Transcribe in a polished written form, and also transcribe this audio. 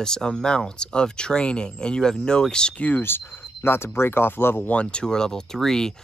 Amounts of training, and you have no excuse not to break off level 1, 2, or level 3.